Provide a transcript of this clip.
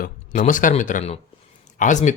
नमस्कार मित्रांनो, आज मी.